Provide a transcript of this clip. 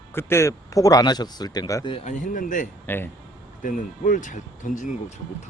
그때 포구를 안 하셨을 때인가요? 네, 아니 했는데 네. 그때는 볼 잘 던지는 거 잘 못하고.